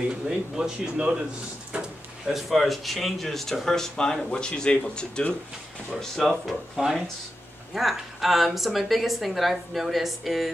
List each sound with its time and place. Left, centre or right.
0.1 s speech: centre
2.2 s speech: centre
5.9 s a woman's voice: centre